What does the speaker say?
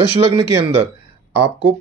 कलश लग्न के अंदर आपको